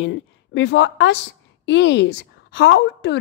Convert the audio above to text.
Before us is how to